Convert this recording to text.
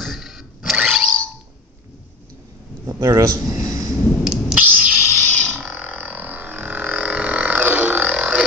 Oh, there it is.